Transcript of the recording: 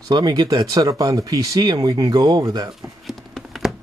So let me get that set up on the PC and we can go over that.